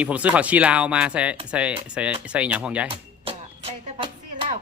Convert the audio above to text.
ผมซื้อผักชีลาวมาใส่อย่างห้องยาย ก็ใส่แต่ผักชีลาว